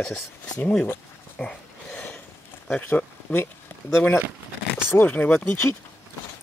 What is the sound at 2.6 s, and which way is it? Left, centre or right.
Speech, left.